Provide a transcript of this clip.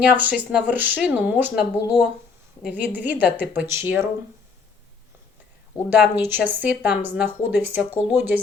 Піднявшись на вершину, можна було відвідати печеру. У давні часи там знаходився колодязь.